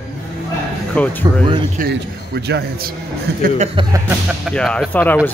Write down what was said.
Coach Ray. We're in a cage with giants. Dude. Yeah, I thought I was